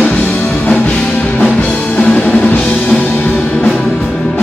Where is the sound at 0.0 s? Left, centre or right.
Left.